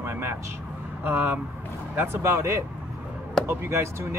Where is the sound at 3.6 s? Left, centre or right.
Right.